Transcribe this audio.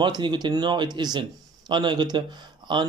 مارتن يقول no it isn't. أنا قلت.